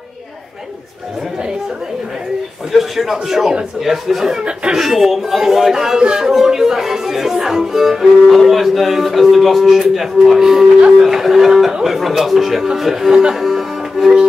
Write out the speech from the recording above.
I just tune up the shawm. Yes, this is the shawm, otherwise known as the Gloucestershire Death Pipe. We're from Gloucestershire.